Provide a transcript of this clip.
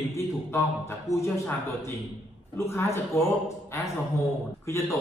ที่ถูกต้องจากผู้เชี่ยวชาญตัวจริง ลูกค้าจะ growth as a whole คือจะโต